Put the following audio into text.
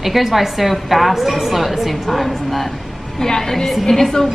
It goes by so fast and slow at the same time, isn't that? Yeah, it is a